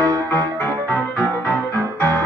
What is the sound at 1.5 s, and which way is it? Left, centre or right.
Music, left.